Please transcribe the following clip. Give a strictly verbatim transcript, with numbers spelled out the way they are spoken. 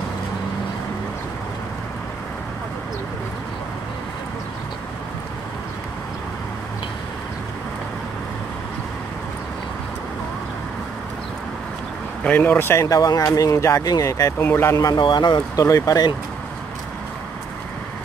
Rain or shine daw ang aming jogging eh, kahit umulan man o ano, tuloy pa rin.